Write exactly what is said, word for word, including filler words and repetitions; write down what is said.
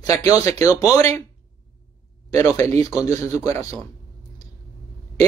Zaqueo se quedó pobre, pero feliz con Dios en su corazón.